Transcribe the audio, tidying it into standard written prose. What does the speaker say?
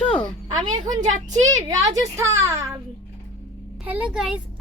আমি এখন যাচ্ছি রাজস্থান। Hello guys.